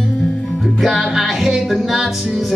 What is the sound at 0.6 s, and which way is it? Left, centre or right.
Music, centre.